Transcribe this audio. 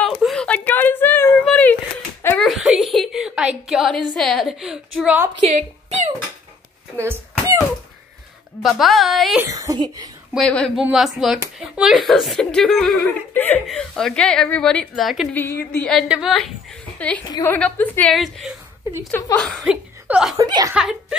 I got his head, everybody! Everybody, I got his head. Drop kick. Pew! Miss. Pew! Bye-bye! Wait, wait, one last look. Look at this dude. Okay, everybody, that could be the end of my thing going up the stairs. And you keep falling. Oh, God.